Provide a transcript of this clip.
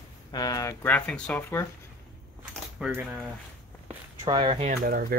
Graphing software. We're gonna try our hand at our very